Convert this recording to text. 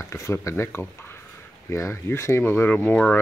To flip a nickel. Yeah, you seem a little more